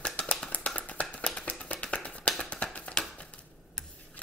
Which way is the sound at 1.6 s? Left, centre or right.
Left.